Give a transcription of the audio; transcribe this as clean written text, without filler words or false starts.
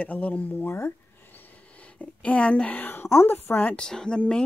A little more. And on the front, the main